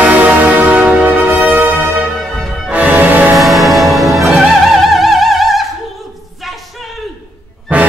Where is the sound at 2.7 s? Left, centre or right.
Right.